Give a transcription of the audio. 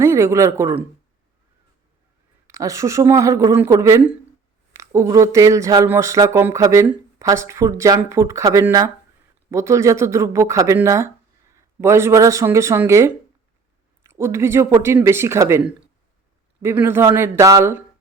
Regular করুন। আর সুষম আহার গ্রহণ করবেন। উগ্র তেল, ঝাল, মশলা কম খাবেন। Fast food, junk food খাবেন না। বোতলজাত দ্রব্য খাবেন না। বয়স বাড়ার সঙ্গে সঙ্গে উদ্ভিজ প্রোটিন বেশি খাবেন। বিভিন্ন ধরনের ডাল।